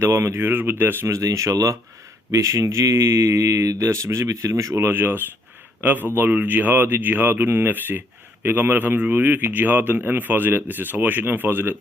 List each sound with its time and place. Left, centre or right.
0.0 s speech: right
1.0 s speech: right